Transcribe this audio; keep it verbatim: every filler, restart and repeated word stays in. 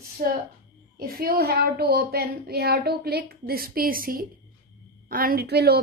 So if you have to open, we have to click this P C and it will open.